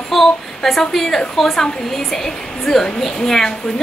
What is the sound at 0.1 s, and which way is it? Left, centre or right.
A woman's voice, centre.